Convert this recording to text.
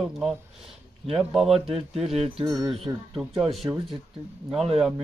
ངའི་པ་ཕ་དེ་དེ་རེད་དུས་རུ་སུ་སྡུག་ཅག་ཞེ་པོ་ཅིག་ང་ལ་ཡང་མི།